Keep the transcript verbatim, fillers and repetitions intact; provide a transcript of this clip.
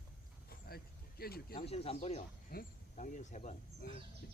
아이, 깨지, 깨지. 당신 삼 번이요. 응? 당신 세 번. 응.